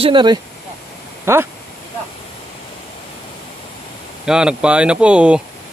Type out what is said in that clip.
Sinari? Ha? Yan, nagpain na po. Oh.